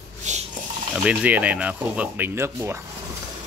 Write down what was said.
Ở bên ria này là khu vực bình nước bùa.